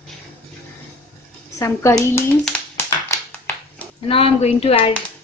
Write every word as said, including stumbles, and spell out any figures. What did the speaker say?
some curry leaves. Now I'm going to add